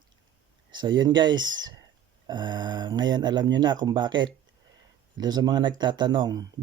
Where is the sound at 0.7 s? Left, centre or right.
Centre.